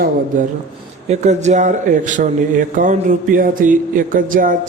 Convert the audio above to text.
વિસાવદર 1151 રૂપિયાથી 1000.